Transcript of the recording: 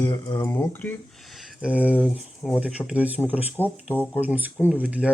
Мокрі. От, якщо подивитися в мікроскоп, то кожну секунду виділяє.